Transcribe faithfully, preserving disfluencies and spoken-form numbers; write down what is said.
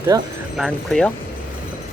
많고요.